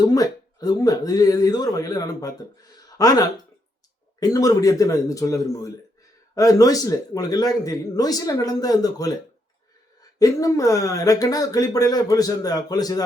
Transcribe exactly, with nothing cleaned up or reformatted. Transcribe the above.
உண்மை, அது உண்மை. அது ஏதோ ஒரு வகையில் நானும் பார்த்தேன். ஆனால் இன்னும் ஒரு விடயத்தை நான் இன்னும் சொல்ல விரும்பவில்லை. நோய்ஸில் உங்களுக்கு எல்லாருக்கும் தெரியும், நோய்ஸில் நடந்த அந்த கொலை இன்னும் எனக்குன்னா வெளிப்படையில் போலீஸ் அந்த கொலை செய்த.